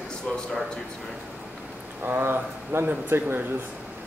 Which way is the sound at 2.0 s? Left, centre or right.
Right.